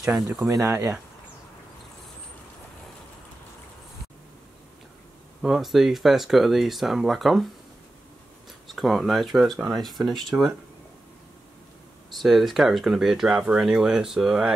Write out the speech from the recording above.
Trying to come in at you. Well, that's the first coat of the satin black on. It's come out nice, it's got a nice finish to it. So this car is going to be a driver anyway, so I